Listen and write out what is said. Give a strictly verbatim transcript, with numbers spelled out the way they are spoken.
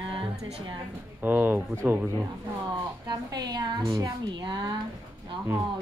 啊，这些啊。哦，不错不错。然后干贝啊，虾米啊，然后。